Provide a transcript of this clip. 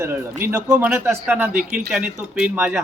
मी नको म्हणत असताना देखील त्याने तो पेन माझ्या.